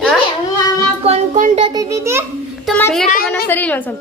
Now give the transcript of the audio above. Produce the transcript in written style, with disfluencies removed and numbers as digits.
ಕೊಂಡ್ಕೊಂಡು. ಸುಮ್ಮನೆ ಸರಿ ಇಲ್ಲ ಒಂದ್ ಸ್ವಲ್ಪ.